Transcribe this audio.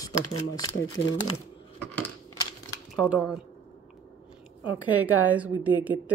Stuff on my steak anyway. Hold on. Okay, guys, we did get